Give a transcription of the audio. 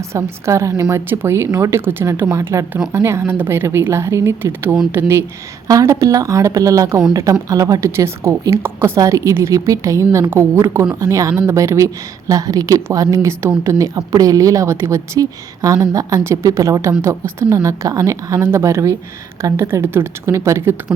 సంస్కారాన్ని మర్చిపోయి నోటికొచ్చినట్టు మాట్లాడుతున్నావు అని ఆనందభైరవి లహరిని తిడుతూ ఉంటుంది. ఆడపిల్ల ఆడపిల్లలాగా ఉండటం అలవాటు చేసుకో, ఇంకొకసారి ఇది రిపీట్ అయ్యిందనుకో ఊరుకోను అని ఆనందభైరవి లహరికి వార్నింగ్ ఇస్తూ ఉంటుంది. అప్పుడే లీలావతి వచ్చి ఆనంద అని చెప్పి పిలవటంతో వస్తున్నానక్క అని ఆనందభైరవి కంటతడి తుడుచుకుని పరిగెత్తుకుంటూ.